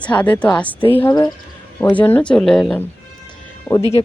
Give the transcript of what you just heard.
ছাদে তো আসতেই হবে, ওই জন্য চলে এলাম। ওদিকে।